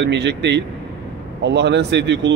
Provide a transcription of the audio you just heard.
Gelmeyecek değil. Allah'ın en sevdiği kulu.